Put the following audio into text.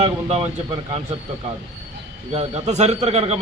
ఉందామని చెప్పిన కాన్సెప్ట్ కాదు. ఇక గత చరిత్ర కనుక.